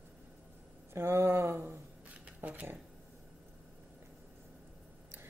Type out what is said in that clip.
Oh, okay.